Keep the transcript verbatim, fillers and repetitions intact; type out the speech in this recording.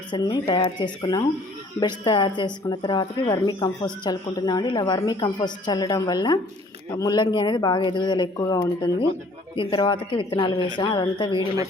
అన్ని తయారు చేసుకున్నాము. బెడ్స్ తయారు చేసుకున్న తర్వాతకి వర్మీ కంపోస్ట్ చల్లుకుంటున్నామండి. ఇలా వర్మీ కంపోస్ట్ చల్లడం వల్ల ముల్లంగి అనేది బాగా ఎదుగుదల ఎక్కువగా ఉంటుంది. దీని తర్వాతకి విత్తనాలు వేసాం. అదంతా వీడియో.